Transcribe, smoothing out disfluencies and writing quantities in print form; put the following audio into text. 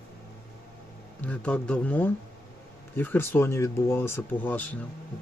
Не так давно і в Херсоні відбувалося погашення.